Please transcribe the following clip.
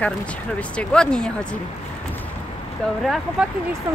Karmić, żebyście głodni nie chodzili. Dobra, chłopaki gdzieś są.